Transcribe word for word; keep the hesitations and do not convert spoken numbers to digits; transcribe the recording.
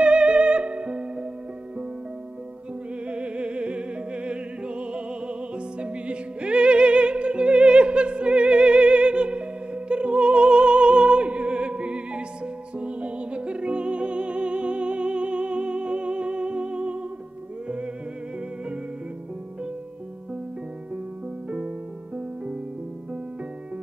Krähe, lass mich endlich sehen, Treue bis zum Grabe.